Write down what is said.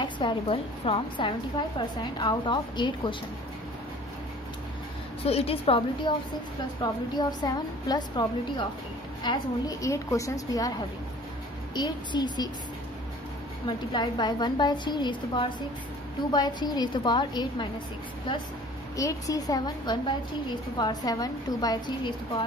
X variable from 75% out of 8 questions. So it is probability of 6 plus probability of 7 plus probability of 8, as only 8 questions we are having. 8c6 multiplied by 1 by 3 raised to power 6, 2 by 3 raised to power 8 minus 6 plus 8c7 1 by 3 raised to power 7, 2 by 3 raised to power